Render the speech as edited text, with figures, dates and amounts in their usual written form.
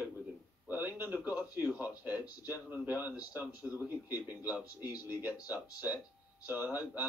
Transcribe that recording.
With him. Well, England have got a few hotheads. The gentleman behind the stumps with the wicket-keeping gloves easily gets upset. So I hope